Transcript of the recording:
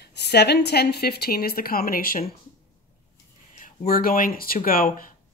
7, 10, 15 is the combination. We're going to go